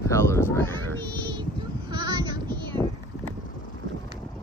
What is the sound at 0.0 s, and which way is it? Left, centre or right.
Honk, centre.